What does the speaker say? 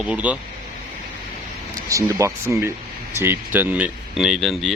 Burada. Şimdi baksın bir teyipten mi neyden diye.